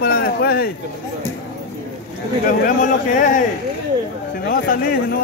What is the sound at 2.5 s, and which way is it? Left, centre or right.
Speech, left.